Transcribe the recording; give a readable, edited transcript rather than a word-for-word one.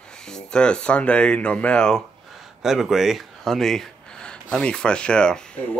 Sunday, Normal, Lemon Honey, Fresh Air.